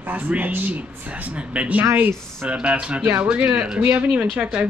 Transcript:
Bassinet sheets. Bassinet bed sheets. Nice. For that bassinet. Yeah, we're gonna, we haven't even checked.